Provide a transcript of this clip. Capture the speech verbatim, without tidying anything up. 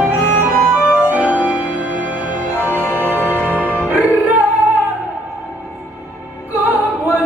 Como